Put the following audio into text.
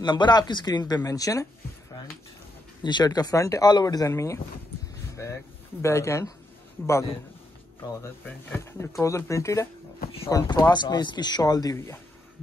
Number आपकी screen पे mention है। फ्रंट, ये शर्ट का फ्रंट है, all over design में ही है। बैक एंड बाजू। ट्राउजर प्रिंटेड, ये ट्राउजर प्रिंटेड है, कंट्रास्ट में इसकी शॉल दी हुई है।